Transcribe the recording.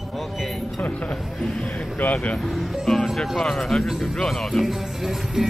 OK。 Gracias。这块儿还是挺热闹的。